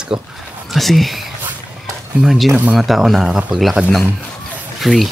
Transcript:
Ko. Kasi imagine ang mga tao nakakapaglakad ng free.